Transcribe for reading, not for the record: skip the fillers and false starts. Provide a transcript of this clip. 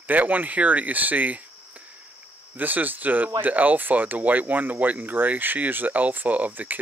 That one here that you see, this is the alpha, the white one, the white and gray. She is the alpha of the